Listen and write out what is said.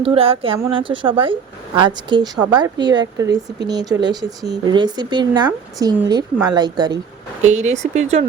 বন্ধুরা, কেমন আছো সবাই? আজকে সবার প্রিয় একটা রেসিপি নিয়ে চলে এসেছি। রেসিপির নাম চিংড়ির মালাইকারি। এই রেসিপির জন্য